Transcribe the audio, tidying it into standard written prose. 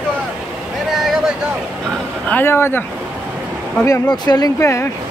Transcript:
आ जाओ आ जाओ, अभी हम लोग सेलिंग पे हैं।